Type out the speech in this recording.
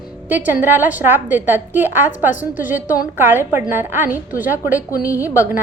ते चंद्राला श्राप देतात की आजपासून तुझे तोंड काळे पडणार आणि तुझ्याकडे कुणीही बघणार.